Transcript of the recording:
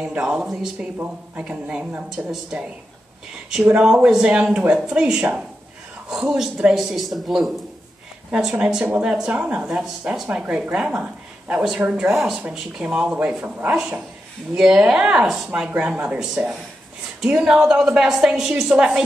Named all of these people. I can name them to this day. She would always end with, Thrisha, whose dress is the blue? That's when I'd say, well, that's Anna. That's my great-grandma. That was her dress when she came all the way from Russia. Yes, my grandmother said. Do you know, though, the best thing she used to let me